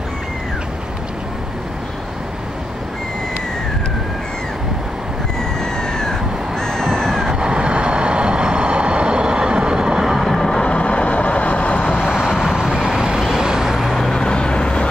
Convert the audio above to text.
(no speech)